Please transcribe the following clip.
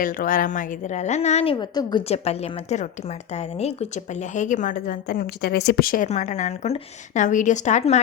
ಎಲ್ಲರೂ ಆರಾಮಾಗಿದ್ದೀರಲ್ಲ? ನಾನಿವತ್ತು ಗುಜ್ಜೆ ಪಲ್ಯ ಮತ್ತು ರೊಟ್ಟಿ ಮಾಡ್ತಾಯಿದ್ದೀನಿ. ಗುಜ್ಜೆ ಪಲ್ಯ ಹೇಗೆ ಮಾಡೋದು ಅಂತ ನಿಮ್ಮ ಜೊತೆ ರೆಸಿಪಿ ಶೇರ್ ಮಾಡೋಣ ಅಂದ್ಕೊಂಡು ನಾವು ವೀಡಿಯೋ ಸ್ಟಾರ್ಟ್.